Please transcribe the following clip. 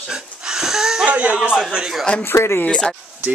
Oh yeah, you're so pretty, girl. I'm pretty.